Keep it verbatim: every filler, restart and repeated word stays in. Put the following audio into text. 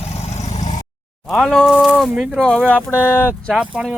હાલો મિત્રો, હવે આપણે ચા પાણી.